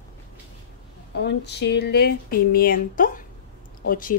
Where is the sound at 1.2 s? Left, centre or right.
Left.